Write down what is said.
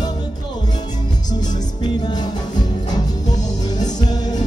De todas sus espinas. ¿Cómo puede ser?